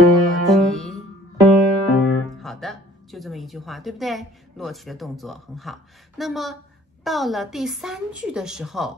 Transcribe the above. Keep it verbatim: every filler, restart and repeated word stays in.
落旗。好的，就这么一句话，对不对？落旗的动作很好。那么到了第三句的时候。